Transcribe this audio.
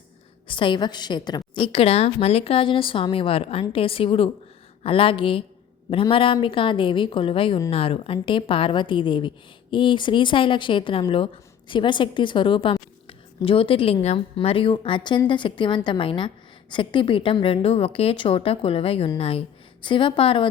శైవ క్షేత్రం. ఇక్కడ మల్లికార్జున స్వామివారు అంటే శివుడు, అలాగే భ్రమరాంబికాదేవి కొలువై ఉన్నారు, అంటే పార్వతీదేవి. ఈ శ్రీశైల క్షేత్రంలో శివశక్తి స్వరూపం జ్యోతిర్లింగం మరియు అత్యంత శక్తివంతమైన శక్తిపీఠం రెండు ఒకే చోట కొలువై ఉన్నాయి. శివపార్వతులు.